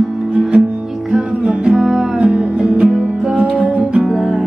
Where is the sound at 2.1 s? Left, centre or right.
Right.